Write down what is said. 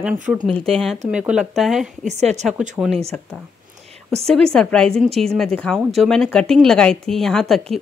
Dragon fruit मिलते हैं तो मेरे को लगता है इससे अच्छा कुछ हो नहीं सकता। उससे भी सरप्राइजिंग चीज़ मैं दिखाऊं, जो मैंने कटिंग लगाई थी यहाँ तक कि।